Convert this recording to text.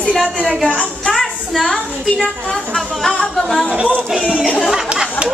Sila talaga ang cast ng pinaka-aabangang movie.